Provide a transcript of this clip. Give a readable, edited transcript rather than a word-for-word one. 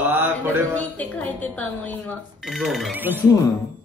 あ、これは。 2って書いてたの今。そうなの。あ、そうなの。